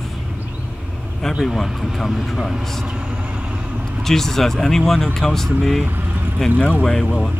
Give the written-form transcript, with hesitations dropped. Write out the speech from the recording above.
Everyone can come to Christ. Jesus says, anyone who comes to me in no way will